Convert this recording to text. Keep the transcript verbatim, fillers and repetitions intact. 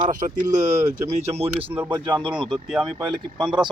महाराष्ट्रातील अ, जमिनीच्या मोजणी संदर्भात जे आंदोलन होतं ते आम्ही पाहिलं की पंधरा.